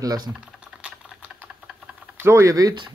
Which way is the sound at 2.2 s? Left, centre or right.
Right.